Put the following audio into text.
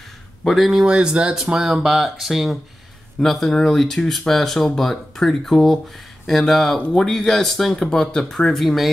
But anyways, that's my unboxing. Nothing really too special, but pretty cool. And what do you guys think about the Privymate?